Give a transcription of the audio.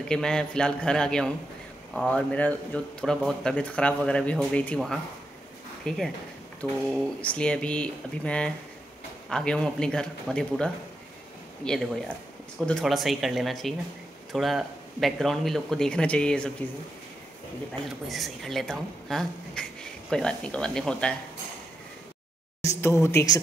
कि मैं फ़िलहाल घर आ गया हूँ और मेरा जो थोड़ा बहुत तबीयत ख़राब वगैरह भी हो गई थी वहाँ, ठीक है, तो इसलिए अभी मैं आ गया हूँ अपने घर मधेपुरा। ये देखो यार, इसको तो थोड़ा सही कर लेना चाहिए ना, थोड़ा बैकग्राउंड भी लोग को देखना चाहिए ये सब चीज़ें। ठीक है, पहले रुको इसे सही कर लेता हूँ। हाँ कोई बात नहीं, कोई बात नहीं, होता है। तो देख सकते।